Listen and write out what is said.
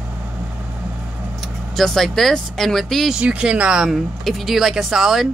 Just like this. And with these, you can, if you do like a solid,